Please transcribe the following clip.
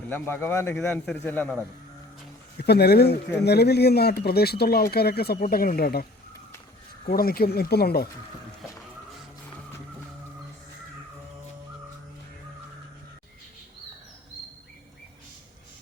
എല്ലാം ഭഗവാന്റെ ഹിതം അനുസരിച്ചെല്ലാം നടക്കും. ഇപ്പം നിലവിൽ ഈ നാട്ടു പ്രദേശത്തുള്ള ആൾക്കാരൊക്കെ സപ്പോർട്ട് അങ്ങനെ ഉണ്ട് കേട്ടോ? കൂടെ നിൽക്കുന്നുണ്ടോ?